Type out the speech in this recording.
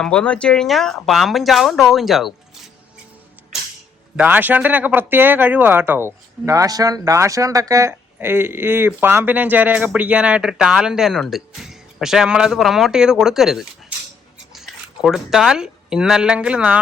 സംഭവം എന്ന് വെച്ച് കഴിഞ്ഞാൽ പാമ്പും ചാവും ഡോഗും ചാവും. ഡാഷ് ഹണ്ടിനൊക്കെ പ്രത്യേക കഴിവാ കേട്ടോ. ഡാഷ് ഹണ്ടൊക്കെ ഈ പാമ്പിനെയും ചേരയൊക്കെ പിടിക്കാനായിട്ടൊരു ടാലന്റ് തന്നെ ഉണ്ട്. പക്ഷെ നമ്മളത് പ്രൊമോട്ട് ചെയ്ത് കൊടുക്കരുത്. കൊടുത്താൽ ഇന്നല്ലെങ്കിൽ നാളെ.